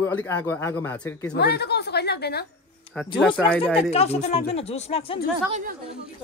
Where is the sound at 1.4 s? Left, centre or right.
Left.